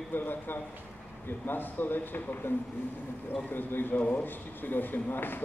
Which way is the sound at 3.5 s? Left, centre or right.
Left.